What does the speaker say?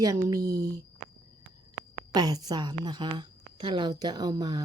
ยังมี 83 นะคะ ถ้าเราจะเอามา